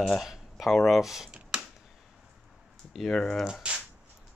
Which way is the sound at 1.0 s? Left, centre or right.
Centre.